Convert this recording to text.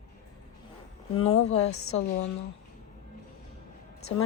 Новая салона. Це.